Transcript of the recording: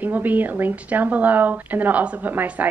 Will be linked down below, and then I'll also put my site.